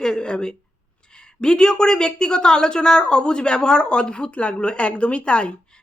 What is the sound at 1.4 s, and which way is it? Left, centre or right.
A woman's voice, left.